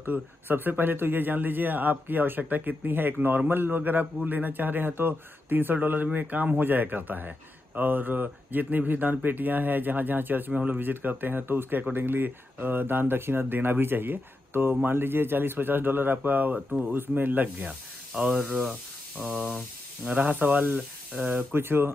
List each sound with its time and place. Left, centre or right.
0.0 s a man's voice: right
10.5 s speech: right
10.8 s a man's voice: right
18.1 s speech: right
19.1 s a man's voice: right
21.5 s speech: right